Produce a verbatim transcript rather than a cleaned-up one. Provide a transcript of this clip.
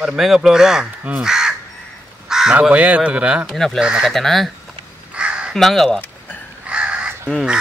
Mango ஃப்ளேவரும். ம் நான் கொய்யா எடுத்துக்கிறேன். என்ன ஃப்ளேவர் கத்தனா? மாங்காவா? ம்.